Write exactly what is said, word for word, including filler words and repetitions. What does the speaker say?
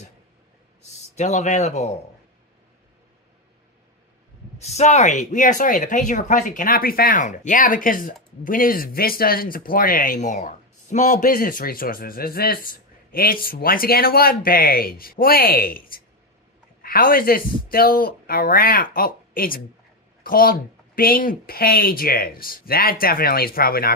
Still available. Sorry, we are sorry, the page you requested cannot be found. Yeah, because Windows Vista doesn't support it anymore. Small business resources, is this? It's once again a web page. Wait, how is this still around? Oh, it's called Bing Pages. That definitely is probably not